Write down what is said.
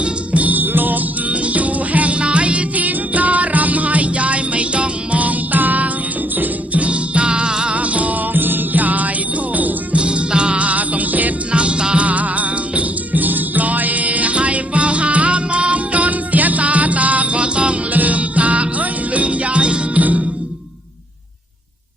หลบอยู่แห่งไหนทิ้งตารำให้ยายไม่จ้องมองตา ตามองยายโทษตาต้องเช็ดน้ำตา ปล่อยให้เฝ้าหามองจนเสียตาตาก็ต้องลืมตาเอ้ยลืมยาย